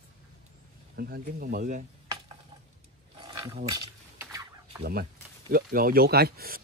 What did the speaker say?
Anh Thanh kiếm con bự ra. Anh Thanh luôn. Lụm rồi. Rồi vô coi.